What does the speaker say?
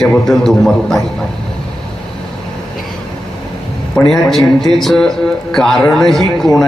याच्याबद्दल दुमत नाही, पण ह्या चिंतेचं कारणही कोण?